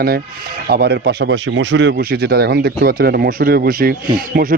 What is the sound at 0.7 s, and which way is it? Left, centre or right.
Speech, right.